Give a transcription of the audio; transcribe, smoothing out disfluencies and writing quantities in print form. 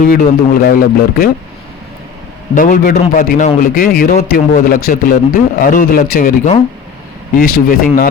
வீடு வந்து உங்களுக்கு அவைலபிள் இருக்குது. டபுள் பெட்ரூம் பார்த்தீங்கன்னா உங்களுக்கு 29 லட்சத்துலேருந்து 60 லட்சம் வரைக்கும் east facing, north.